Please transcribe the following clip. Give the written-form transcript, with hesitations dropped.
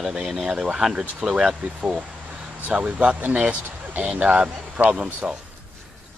Out of there now. There were hundreds flew out before. So we've got the nest and problem solved.